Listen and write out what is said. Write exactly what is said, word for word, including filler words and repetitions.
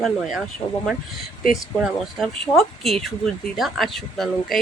নয়, আর সব আমার পেস্ট করা মশলা, সব কি শুধু জিরা আর শুকনা লঙ্কা।